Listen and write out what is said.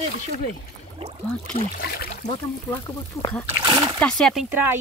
Deixa eu ver. Aqui. Bota a mão pro lado que eu boto pro cá. Eita, certo, entrar aí.